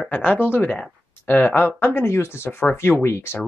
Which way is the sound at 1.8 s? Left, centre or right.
Left.